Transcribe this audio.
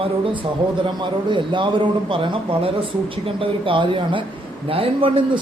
സഹോദരന്മാരോടും എല്ലാവരോടും പറയണം. വളരെ സൂക്ഷിക്കേണ്ട ഒരു കാര്യമാണ്. 911 എന്ന്.